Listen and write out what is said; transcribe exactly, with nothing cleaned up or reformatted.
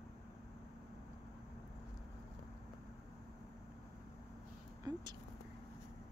Okay.